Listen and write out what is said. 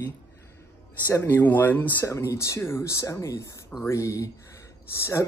71, 72, 73, 74.